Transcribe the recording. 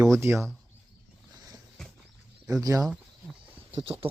어디야? 여기야? 저쪽도.